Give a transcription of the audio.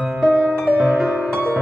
(no speech)